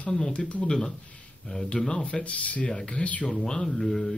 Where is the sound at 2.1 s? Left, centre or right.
Left.